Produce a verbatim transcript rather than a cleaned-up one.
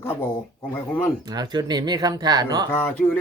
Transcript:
ครับเอาของไผของมัน เอาชุดนี้มีคำถามเนาะ ถ้าชื่อ